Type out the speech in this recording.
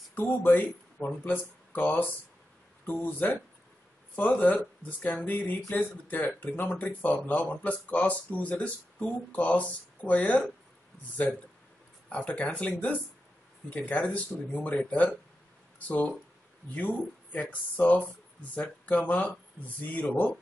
2 by 1 plus cos 2z. Further, this can be replaced with a trigonometric formula. 1 plus cos 2z is 2 cos square z. After cancelling this, we can carry this to the numerator. So ux of z comma 0.